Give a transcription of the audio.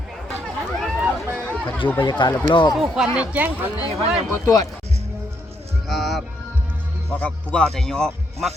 ก็ดูบรรยากาศรอบ ผู้ควันในแจ้ง ครับ บอกกับผู้บ่าวแต่ยอมัก